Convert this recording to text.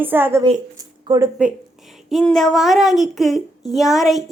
பரிசாகவே கொடுப்பேன். இந்த வாராகிக்கு யாரை